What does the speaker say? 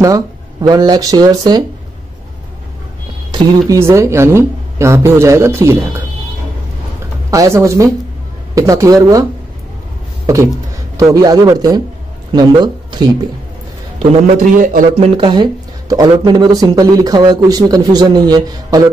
ना 1 लाख शेयर्स है, 3 रुपीज है, यानी यहाँ पे हो जाएगा 3 लाख। आया समझ में? इतना क्लियर हुआ? ओके, तो अभी आगे बढ़ते हैं नंबर 3 पे। तो नंबर 3 है अलॉटमेंट का है। तो अलॉटमेंट में तो सिंपली लिखा हुआ है, कोई इसमें कंफ्यूजन नहीं है।